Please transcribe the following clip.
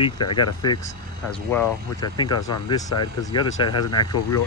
Leak that I gotta fix as well, which I think I was on this side because the other side has an actual real